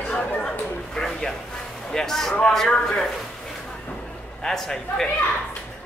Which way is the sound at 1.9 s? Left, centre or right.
Centre.